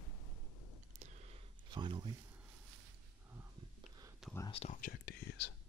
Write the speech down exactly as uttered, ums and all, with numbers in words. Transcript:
Finally, um, the last object is